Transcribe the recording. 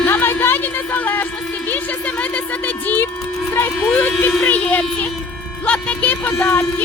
На Майдані Незалежності більше 70 діб страйкують підприємці, платники податків.